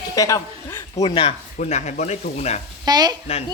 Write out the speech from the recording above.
แก้ม พุ้นน่ะ พุ้นน่ะ เห็นบ่ในถุงน่ะ เฮ้ย นั่น